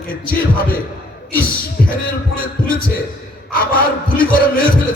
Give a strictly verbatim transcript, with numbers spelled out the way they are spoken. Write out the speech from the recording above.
যেভাবে ইস ভ্যানের উপরে তুলেছে, আবার গুলি করে মেরে ফেলেছে।